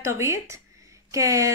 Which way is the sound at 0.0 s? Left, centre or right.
Centre.